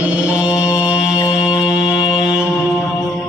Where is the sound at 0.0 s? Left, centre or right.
Centre.